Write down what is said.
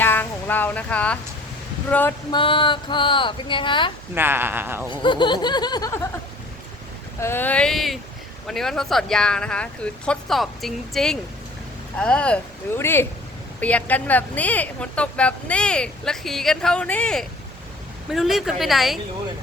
ยางของเรานะคะ รถมากค่ะ เป็นไงคะ หนาว เอ้ย วันนี้มาทดสอบยางนะคะ คือทดสอบจริง ๆ เออ ดูดิ เปียกกันแบบนี้ฝนตกแบบนี้ แล้วขี่กันเท่านี้ ไม่รู้รีบกันไปไหน ไม่รู้เลย.